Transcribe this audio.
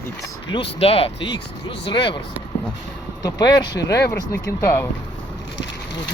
X. Плюс, да, це X, плюс з реверсом. Да. То перший реверсний кентавр.